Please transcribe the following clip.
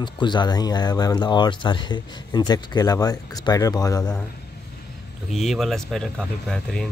कुछ ज़्यादा ही आया हुआ है, मतलब और सारे इंसेक्ट के अलावा स्पाइडर बहुत ज़्यादा है। तो ये वाला स्पाइडर काफ़ी बेहतरीन।